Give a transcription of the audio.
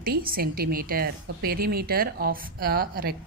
Centimetre. இப்போ perimeter of a.